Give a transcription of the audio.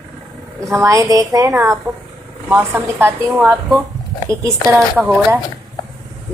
हवाएं देख रहे हैं ना आप, मौसम दिखाती हूँ आपको कि किस तरह का हो रहा है।